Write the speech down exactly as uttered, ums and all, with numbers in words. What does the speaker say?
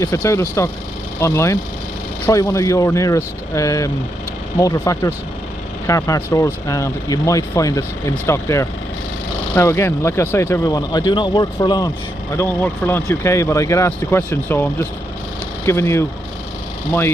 If it's out of stock online, try one of your nearest um, motor factors, car parts stores, and you might find it in stock there. Now again, like I say to everyone, I do not work for Launch. I don't work for Launch U K, but I get asked the question, so I'm just giving you my